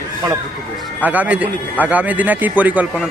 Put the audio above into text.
খড়গপুর থেকে এসেছি। আগামী দিনে কি পরিকল্পনা?